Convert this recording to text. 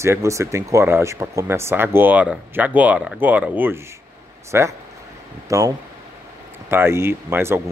Se é que você tem coragem para começar agora, de agora, agora, hoje, certo? Então, tá aí mais alguns.